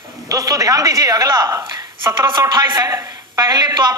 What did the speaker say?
दोस्तों ध्यान दीजिए, अगला 1728 है। पहले तो आप